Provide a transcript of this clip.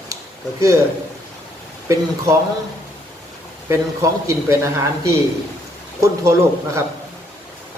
ก็คือ เป็นของกินเป็นอาหารที่ คนทั่วโลกนะครับ